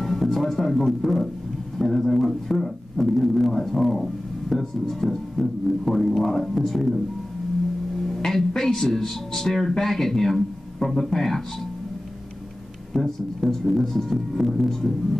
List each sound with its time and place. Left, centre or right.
0.0 s music: centre
1.8 s a man's voice: centre
8.1 s a man's voice: centre
12.9 s a man's voice: centre